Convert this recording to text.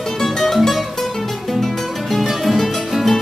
(no speech)